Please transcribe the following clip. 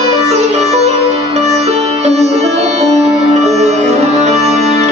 (no speech)